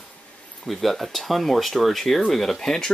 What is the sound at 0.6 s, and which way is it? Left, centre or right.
Speech, centre.